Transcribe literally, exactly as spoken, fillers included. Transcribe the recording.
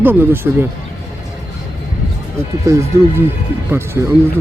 Podobne do siebie. A tutaj jest drugi. Patrzcie, on jest.